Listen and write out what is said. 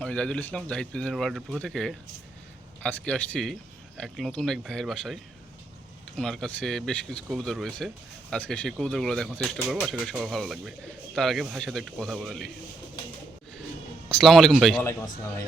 আমি জাহিদুল ইসলাম, জাহিদ পিজনের ওয়ার্ল্ডের পক্ষ থেকে আজকে আসছি এক নতুন এক ভাইয়ের বাসায়। ওনার কাছে বেশ কিছু কবুতর রয়েছে। আজকে সেই কবুতরগুলো দেখার চেষ্টা করবো, আশা করি সবার ভালো লাগবে। তার আগে ভাইয়ের সাথে একটু কথা বলে নিই। আসসালামু আলাইকুম ভাই। ওয়ালাইকুম আসসালাম ভাই।